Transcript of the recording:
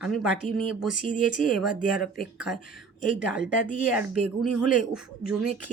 আমি বাটি নিয়ে বসিয়ে দিয়েছি, এবার দেওয়ার অপেক্ষায়। এই ডালটা দিয়ে আর বেগুনি হলে উফ, জমে খেয়ে।